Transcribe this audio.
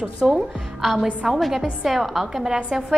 Trụt xuống, 16 megapixel ở camera selfie.